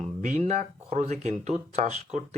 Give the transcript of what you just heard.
বিনা খরচে কিন্তু চাষ করতে।